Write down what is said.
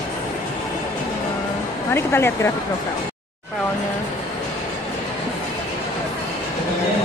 Mari kita lihat graphic novel. Novelnya.